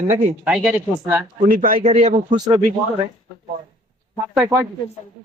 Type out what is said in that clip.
নাকি? পাইকারি খুচরা। উনি পাইকারি এবং খুচরা বিক্রি করে। সপ্তাহে কয়?